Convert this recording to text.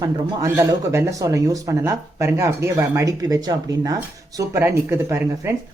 பண்றோமோ அந்த அளவுக்கு வெள்ளை சோளம் யூஸ் பண்ணலாம். பாருங்க, அப்படியே மடிப்பி வச்சோம் அப்படின்னா சூப்பரா நிக்குது பாருங்க ஃப்ரெண்ட்ஸ்.